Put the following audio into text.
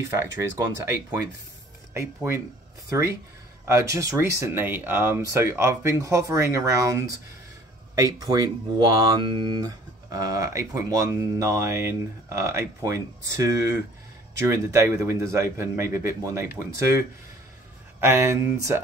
Gfactory has gone to 8.3 just recently. So I've been hovering around 8.1, 8.19, 8.2 during the day with the windows open, maybe a bit more than 8.2. And